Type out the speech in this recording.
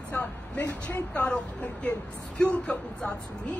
Մենք չենք կարող փրկել Սփյուռքը ուծացումից։